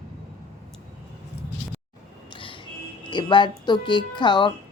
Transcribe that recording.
এবার তো কেক খাওয়া।